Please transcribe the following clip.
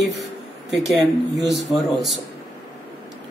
We can use were also.